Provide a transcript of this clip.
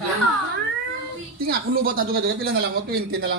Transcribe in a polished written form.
Tinga, kung lubat na dugay-dugay, pila na lang, o, 20 na lang.